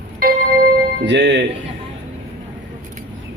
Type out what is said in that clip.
જે.